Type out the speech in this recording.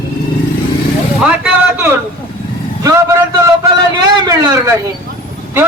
माध्यमातून जोपर्यंत लोकांना न्याय मिळणार नाही.